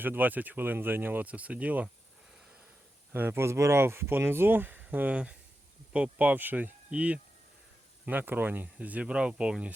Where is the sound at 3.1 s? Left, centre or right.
Right.